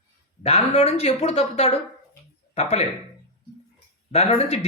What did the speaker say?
దానిలో నుంచి ఎప్పుడు తప్పుతాడు? తప్పలేడు. దానిలో నుంచి.